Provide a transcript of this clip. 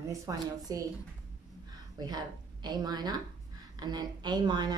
And this one you'll see we have A minor and then A minor.